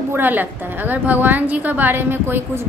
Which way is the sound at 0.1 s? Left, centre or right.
Right.